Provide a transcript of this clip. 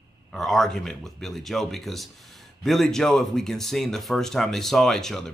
or argument with Billy Joe, because Billy Joe, if we can see the first time they saw each other,